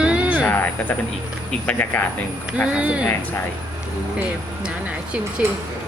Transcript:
ใช่ก็จะเป็นอีกบรรยากาศหนึ่งของการทานซุปแห้งใช่ โอเคไหนไหนชิมชิม